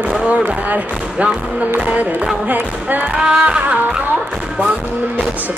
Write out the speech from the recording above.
Alright, gonna let it all hang out. Wanna make some.